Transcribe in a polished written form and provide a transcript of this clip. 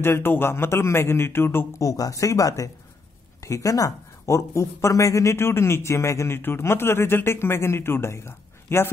Result होगा, मतलब magnitude होगा, सही बात है, ठीक है ना। और ऊपर मैग्नीट्यूड नीचे मैग्नीट्यूड, मतलब रिजल्ट एक मैग्नीट्यूड आएगा। या फिर।